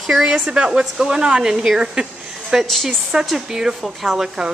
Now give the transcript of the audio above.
Curious about what's going on in here, but she's such a beautiful calico.